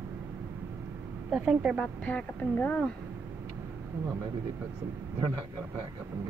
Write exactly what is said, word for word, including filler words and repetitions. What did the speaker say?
I think they're about to pack up and go. I don't know, maybe they put some, they're not gonna pack up and go.